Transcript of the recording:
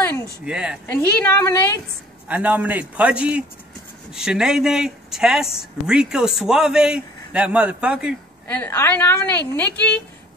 Yeah. And he nominates? I nominate Pudgy, Sheneneh, Tess, Rico Suave, that motherfucker. And I nominate Nikki.